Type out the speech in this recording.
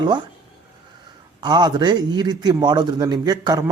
ಅಲ್ವಾ? ಆದರೆ ಈ ರೀತಿ ಮಾಡೋದ್ರಿಂದ ನಿಮಗೆ ಕರ್ಮ.